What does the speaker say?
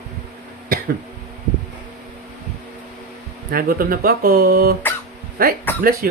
Nagutom na po ako. Ay, bless you.